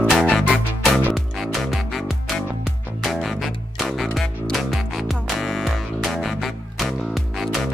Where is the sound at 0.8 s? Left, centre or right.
Centre.